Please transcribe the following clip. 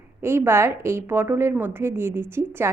এইবার এই পটলের মধ্যে দিয়ে দিচ্ছি 4।